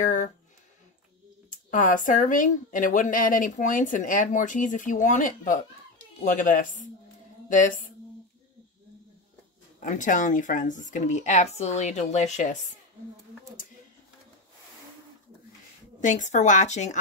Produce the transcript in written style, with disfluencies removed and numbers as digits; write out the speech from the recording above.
Your serving, and it wouldn't add any points, and add more cheese if you want it, but look at this. This, I'm telling you, friends, it's going to be absolutely delicious. Thanks for watching.